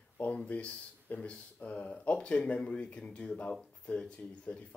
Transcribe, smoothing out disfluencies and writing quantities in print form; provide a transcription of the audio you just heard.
In this Optane memory, we can do about 30, 35.